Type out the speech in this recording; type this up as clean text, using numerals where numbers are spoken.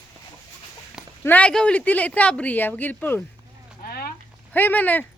नाही गवली तिला चाबरी या गेली पळून. होय म्हणा.